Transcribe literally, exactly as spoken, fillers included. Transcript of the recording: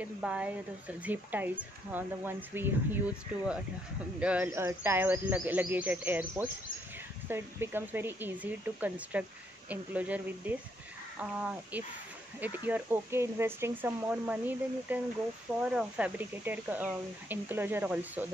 Can buy those zip ties, uh, the ones we use to uh, uh, uh, tie our lug- luggage at airports. So it becomes very easy to construct enclosure with this. Uh, if it, you're okay investing some more money, then you can go for a fabricated uh, enclosure also.